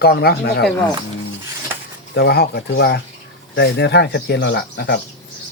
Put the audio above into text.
กล้องเนาะนะครับ บ่ค่อยเว้า แต่ว่าเฮาก็ถือว่าได้แนวทางชัดเจนแล้วล่ะนะครับ